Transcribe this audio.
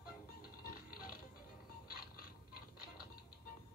(no speech)